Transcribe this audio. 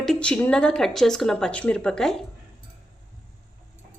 చిన్నగా కట్ చేసుకున్న పచ్చిమిరపకాయ.